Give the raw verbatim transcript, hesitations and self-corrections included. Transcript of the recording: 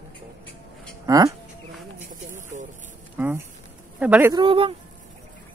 Hah? Hah? Ya balik terus, Bang.